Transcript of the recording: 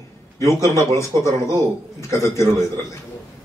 ಯುವಕರನ್ನ ಬಳಸ್ಕೋತಾರೆ ಅನ್ನೋದು ಒಂದು ಕತೆ ತಿರುಳು ಇದರಲ್ಲಿ.